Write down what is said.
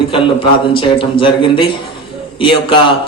ప్రార్థన చేయటం జరిగింది. ఈ యొక్క